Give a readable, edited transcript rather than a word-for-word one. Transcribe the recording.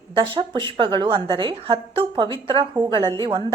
ದಶಪುಷ್ಪಗಳು ಅಂದರೆ 10 ಪವಿತ್ರ ಹೂಗಳಲ್ಲಿ.